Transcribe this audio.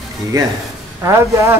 ठीक है।